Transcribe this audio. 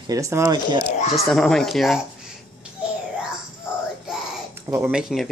Okay, just a moment, Kira. Just a moment, Kira. Kira, hold it. But we're making a